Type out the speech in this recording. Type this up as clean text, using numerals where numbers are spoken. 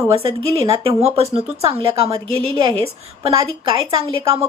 सहवासात गेली ना तेव्हापासून तू चांगल्या कामात गेलेली आहेस, पण आधी काय चांगले कामं.